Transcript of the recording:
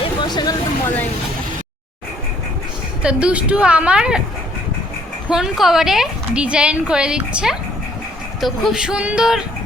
এই বর্ষাকালে তো মজাই মজা। তো দুষ্টু আমার ফোন কভারে ডিজাইন করে দিচ্ছে, তো খুব সুন্দর।